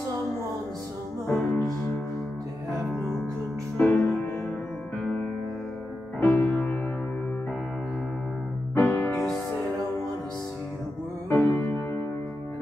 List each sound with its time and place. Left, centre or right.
1.2 s music: centre
3.7 s music: centre
8.7 s music: left
11.2 s music: left